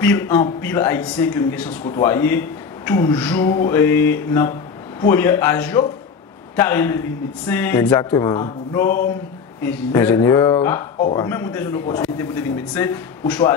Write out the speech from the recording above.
Anpil, anpil Ayisyen ke m gen chans kotwaye, toujou nan premye aj yo, ta renmen vin medsen, agwonòm, enjenyè, avoka. Ò, ou menm ou te jwenn opòtinite pou te vin medsen, ou chwazi.